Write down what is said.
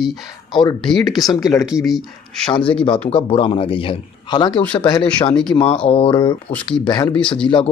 और ढीठ किस्म की लड़की भी शानज़े की बातों का बुरा मना गई है। हालांकि उससे पहले शानी की माँ और उसकी बहन भी सजीला को।